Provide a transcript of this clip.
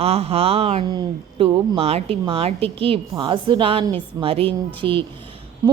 ఆహా అంటూ మాటి మాటికి పాసురాన్ని స్మరించి.